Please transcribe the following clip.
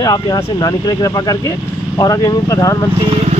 आप यहाँ से ना निकले कृपा करके। और अभी अभी प्रधानमंत्री।